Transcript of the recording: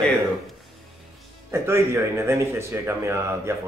Και εδώ. Το ίδιο είναι, δεν είχε καμία διαφορά.